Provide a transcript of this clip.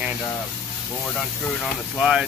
And when we're done screwing on the slide,